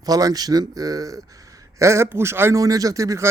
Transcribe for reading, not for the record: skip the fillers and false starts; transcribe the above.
Falan kişinin hep kuş aynı oynayacak diye bir